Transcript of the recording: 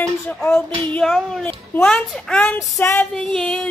I'll be your. Once I'm 7 years.